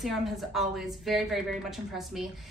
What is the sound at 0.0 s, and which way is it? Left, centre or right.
A woman's voice, centre.